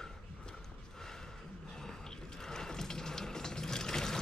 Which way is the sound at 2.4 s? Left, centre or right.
Centre.